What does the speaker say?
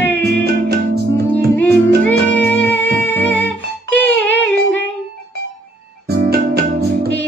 என்று கேளுங்கள்.